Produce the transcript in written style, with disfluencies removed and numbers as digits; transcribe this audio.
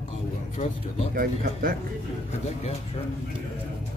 I will go first. Good luck. Game cut deck. Good deck, yeah, sure.